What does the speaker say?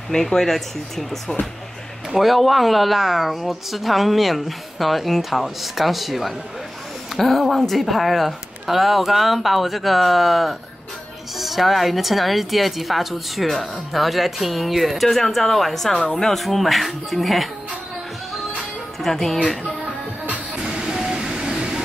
玫瑰的其实挺不错的。我又忘了啦，我吃汤面，然后樱桃刚洗完，忘记拍了。好了，我刚刚把我这个小雅云的成长日记第二集发出去了，然后就在听音乐，就这样照到晚上了。我没有出门，今天就这样听音乐。